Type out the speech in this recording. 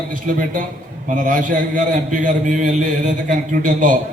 దృష్టిలో పెట్టాం. మన రాజశేఖర్ గారు, ఎంపీ గారు, మేము వెళ్ళి ఏదైతే కనెక్టివిటీ ఉందో.